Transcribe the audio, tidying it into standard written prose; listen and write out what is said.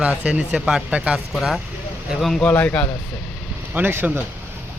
আছে, নিচে পাটটা কাজ করা এবং গলায় কাজ আছে, অনেক সুন্দর।